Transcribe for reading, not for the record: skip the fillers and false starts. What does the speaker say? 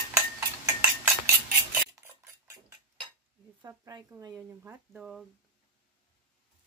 Ipa-fry ko ngayon yung hotdog.